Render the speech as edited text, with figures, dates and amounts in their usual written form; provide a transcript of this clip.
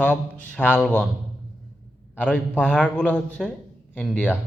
সব শালবন, আর ওই পাহাড়গুলো হচ্ছে ইন্ডিয়া।